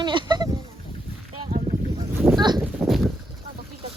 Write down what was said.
นี่ แป้งเอาลงเอาบักพริกกับ